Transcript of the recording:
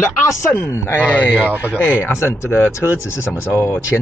阿胜，哎，阿胜，这个车子是什么时候签？